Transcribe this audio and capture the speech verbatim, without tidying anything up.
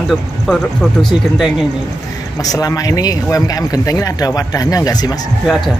Untuk produksi genteng ini. Mas, selama ini U M K M genteng ini ada wadahnya nggak sih, Mas? Nggak ada.